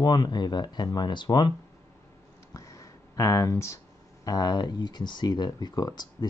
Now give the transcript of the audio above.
1 over n minus 1. And you can see that we've got this.